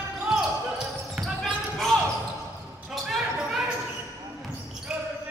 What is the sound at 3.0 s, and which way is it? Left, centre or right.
Basketball bounce, centre.